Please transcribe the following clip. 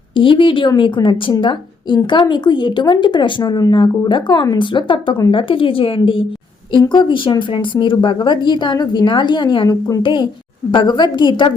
ఈ వీడియో మీకు నచ్చిందా? ఇంకా మీకు ఎటువంటి ప్రశ్నలున్నా కూడా కామెంట్స్లో తప్పకుండా తెలియజేయండి. ఇంకో విషయం ఫ్రెండ్స్, మీరు భగవద్గీతను వినాలి అని అనుకుంటే భగవద్గీత.